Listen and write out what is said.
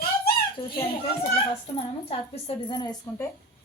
చూసేయండి ఫ్రెండ్స్, ఇట్లా ఫస్ట్ మనము చాక్ పీస్తో డిజైన్ వేసుకుంటే.